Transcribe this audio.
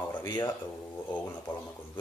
Bravía o una paloma con.